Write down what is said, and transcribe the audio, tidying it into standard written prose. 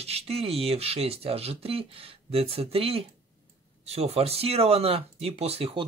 H4, EF6, HG3, DC3. Все форсировано. И после хода